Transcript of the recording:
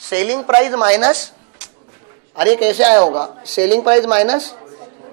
Selling price minus, अरे कैसे आया होगा? Selling price minus.